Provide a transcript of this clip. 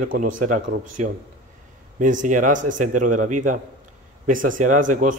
Conocer la corrupción. Me enseñarás el sendero de la vida, me saciarás de gozo.